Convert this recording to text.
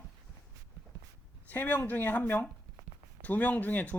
3명 중에 1명, 2명 중에 2